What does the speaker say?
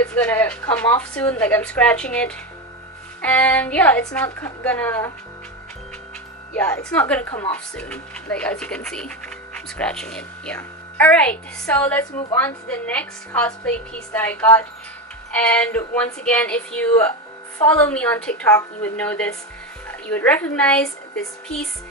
It's gonna come off soon, like I'm scratching it, and yeah, it's not gonna come off soon, like as you can see, I'm scratching it, yeah. Alright, so let's move on to the next cosplay piece that I got. And once again, if you follow me on TikTok, you would know this, you would recognize this piece.